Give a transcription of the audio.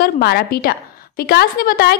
मारा पीटा। विकास ने बताया।